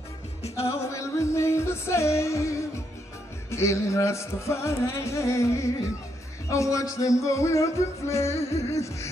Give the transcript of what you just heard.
I will remain the same. Hailing Rastafari. I watch them going up in flames.